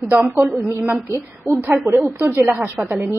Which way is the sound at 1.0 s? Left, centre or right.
Right.